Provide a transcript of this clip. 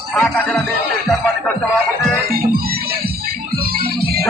ঢাকা জেলা বিএনপির সম্মানিত সভাপতি।